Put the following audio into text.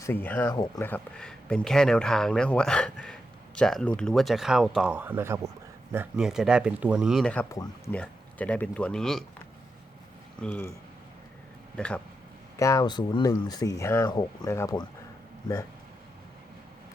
456 นะครับ เป็นแค่แนวทางนะว่า จะหลุดหรือว่าจะเข้าต่อนะครับผมนะเนี่ยจะได้เป็นตัวนี้นะครับผมเนี่ยจะได้เป็นตัวนี้ นี่ นะครับ 901456 นะครับผม นะ